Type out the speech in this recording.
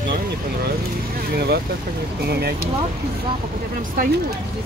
Знаю, мне понравилось. Зеленовато, конечно, но мягенько. Сладкий запах. Вот я прям стою вот здесь.